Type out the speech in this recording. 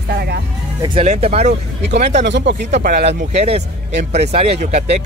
Estar acá. Excelente, Maru. Y coméntanos un poquito para las mujeres empresarias yucatecas.